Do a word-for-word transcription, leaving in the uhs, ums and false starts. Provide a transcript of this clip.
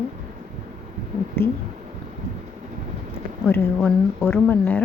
ஊற்றி ஒரு ஒன் ஒரு மணி நேரம்.